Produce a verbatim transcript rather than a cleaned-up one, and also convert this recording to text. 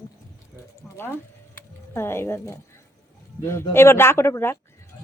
বাবা। হ্যাঁ, এবার দাও। এবার ডাক, ওটা ডাক।